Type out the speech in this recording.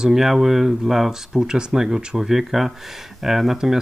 Zrozumiały dla współczesnego człowieka. Natomiast